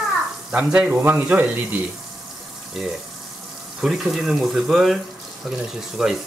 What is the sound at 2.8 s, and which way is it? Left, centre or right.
Speech, centre.